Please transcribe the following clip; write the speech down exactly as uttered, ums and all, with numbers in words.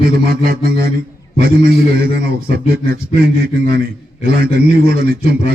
మీద మాట్లాడటం కానీ, పది మందిలో ఏదైనా ఒక సబ్జెక్ట్ని ఎక్స్ప్లెయిన్ చేయటం కానీ, ఇలాంటి అన్ని కూడా నిత్యం.